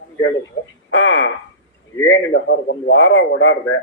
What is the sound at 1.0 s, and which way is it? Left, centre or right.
A man's voice, left.